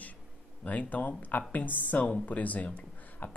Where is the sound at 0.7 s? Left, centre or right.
Left.